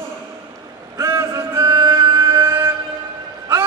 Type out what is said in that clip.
Présentez.